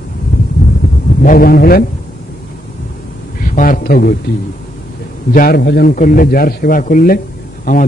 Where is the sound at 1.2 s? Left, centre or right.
Left.